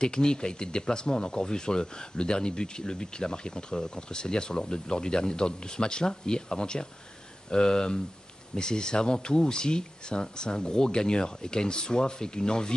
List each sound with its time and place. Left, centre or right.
0.0 s speech: left